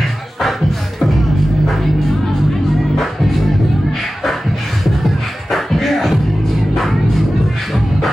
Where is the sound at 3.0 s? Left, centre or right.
Centre.